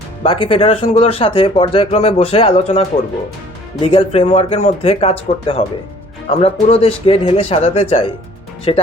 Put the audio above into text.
বাকি ফেডারেশনগুলোর সাথে পর্যায়ক্রমে বসে আলোচনা করব। লিগ্যাল ফ্রেমওয়ার্কের মধ্যে কাজ করতে হবে। আমরা পুরো দেশকে ঢেলে সাজাতে চাই, সেটা।